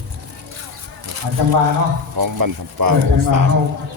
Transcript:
จังหวะเนาะ ของบ้านถ้ำปลาหมู่ 3